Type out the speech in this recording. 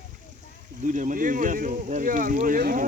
দুইটার মধ্যে আছে 1.5 কেজি।